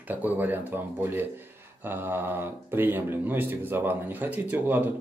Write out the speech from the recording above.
Такой вариант вам более приемлем. Но если вы за ванной не хотите укладывать,